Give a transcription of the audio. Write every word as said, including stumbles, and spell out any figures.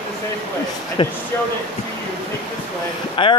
The safe way. I just showed it to you. Take this way. I